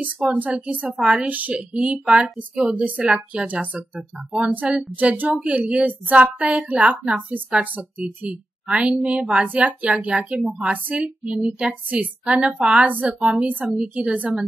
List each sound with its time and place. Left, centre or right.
0.0 s a woman's voice: right